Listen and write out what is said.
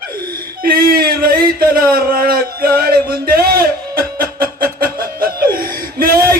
ಈ ರೈತನ ರಣಕಾಳೆ ಮುಂದೆ.